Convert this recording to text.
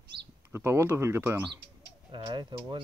طولت في القطينة. هاي طولنا.